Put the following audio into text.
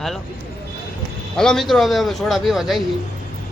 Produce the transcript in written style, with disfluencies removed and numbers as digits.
હાલો. હાલો મિત્રો, હવે અમે સોડા પીવા જઈએ.